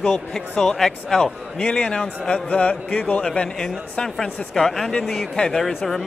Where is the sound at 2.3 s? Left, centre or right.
Left.